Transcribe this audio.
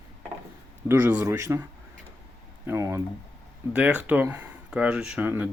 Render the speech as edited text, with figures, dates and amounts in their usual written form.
Дуже зручно. От. Дехто каже, що не